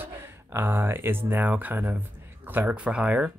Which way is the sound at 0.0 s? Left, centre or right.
Right.